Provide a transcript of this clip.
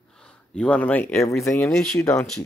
You want to make everything an issue, don't you?